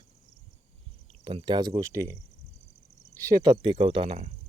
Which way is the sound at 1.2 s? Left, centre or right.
Right.